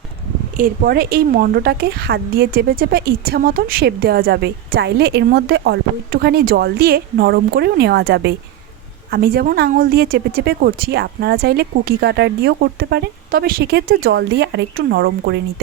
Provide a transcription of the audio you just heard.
এরপরে এই মণ্ডটাকে হাত দিয়ে চেপে চেপে ইচ্ছা মতন শেপ দেওয়া যাবে। চাইলে এর মধ্যে অল্প একটুখানি জল দিয়ে নরম করেও নেওয়া যাবে। আমি যেমন আঙুল দিয়ে চেপে চেপে করছি, আপনারা চাইলে কুকি কাটার দিয়েও করতে পারেন, তবে সেক্ষেত্রে জল দিয়ে আরেকটু নরম করে নিতে।